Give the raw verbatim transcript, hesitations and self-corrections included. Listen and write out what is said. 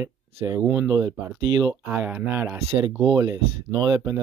Segundo del partido, a ganar, a hacer goles. No depende.